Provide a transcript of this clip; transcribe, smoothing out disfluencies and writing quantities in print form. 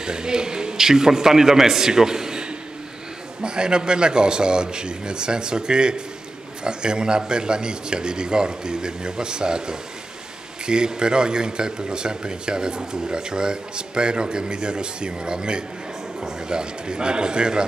50 anni da Messico. Ma è una bella cosa oggi, nel senso che è una bella nicchia di ricordi del mio passato che però io interpreto sempre in chiave futura, cioè spero che mi dia lo stimolo a me, come ad altri, di poter